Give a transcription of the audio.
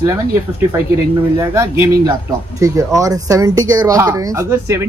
11 ये 55 की रेंज में मिल जाएगा, गेमिंग लैपटॉप। ठीक है, और 70 की अगर बात करें, अगर 70।